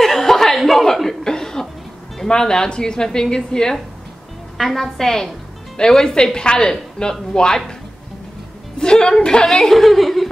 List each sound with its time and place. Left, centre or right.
0.0 s chuckle: centre
2.2 s a woman's voice: centre
4.6 s a woman's voice: centre
8.7 s a woman's voice: left
9.5 s speech: centre